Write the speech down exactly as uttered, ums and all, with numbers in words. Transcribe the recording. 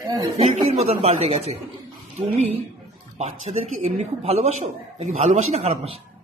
ফিরকির মতন পাল্টে গেছে। তুমি বাচ্চাদেরকে এমনি খুব ভালোবাসো নাকি ভালোবাসি না খারাপ বাসি?